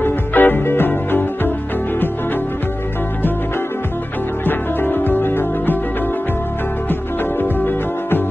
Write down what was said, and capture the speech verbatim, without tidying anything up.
(no speech)